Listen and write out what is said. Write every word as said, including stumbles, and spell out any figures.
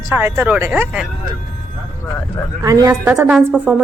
शाळेचा रोड आहे होय? बरं बरं. आणि आस्थाचा डान्स परफॉर्मन्स.